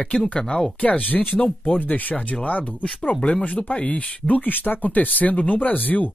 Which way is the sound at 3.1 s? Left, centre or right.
Left.